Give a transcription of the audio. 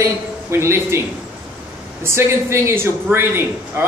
When lifting. The second thing is your breathing, all